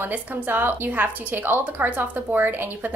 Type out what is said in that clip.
When this comes out, you have to take all of the cards off the board and you put them